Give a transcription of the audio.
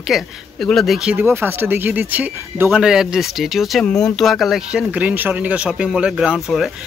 ওকে, এগুলো দেখিয়ে দিব। ফার্স্টে দেখিয়ে দিচ্ছি দোকানের অ্যাড্রেসটি। এটি হচ্ছে Muntaha collection, green Swarnika shopping মলের গ্রাউন্ড ফ্লোরে।